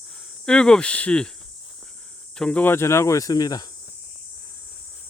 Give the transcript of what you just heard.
7시 정도가 지나고 있습니다.